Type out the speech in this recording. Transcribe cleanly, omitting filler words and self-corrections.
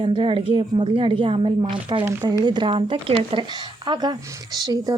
ಅಂದರೆ ಅಡುಗೆ ಮೊದಲನೇ ಅಡುಗೆ ಆಮೇಲೆ ಮಾಡ್ತಾಳೆ ಅಂತ ಹೇಳಿದ್ರಾ ಅಂತ ಕೇಳ್ತಾರೆ. ಆಗ ಶ್ರೀಧರ್.